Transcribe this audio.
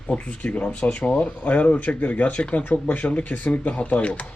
32 gram saçma var. Ayar ölçekleri gerçekten çok başarılı. Kesinlikle hata yok.